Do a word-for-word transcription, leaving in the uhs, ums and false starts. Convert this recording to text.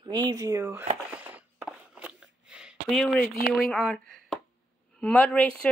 Review. We are reviewing on Mud Racer.